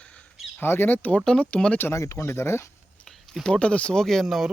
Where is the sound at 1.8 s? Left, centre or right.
Left.